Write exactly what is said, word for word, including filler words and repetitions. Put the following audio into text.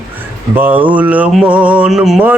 বাউল মন। মন।